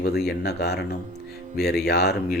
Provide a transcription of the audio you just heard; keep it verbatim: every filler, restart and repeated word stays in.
என்ன காரணம்? வேறு யாரும்.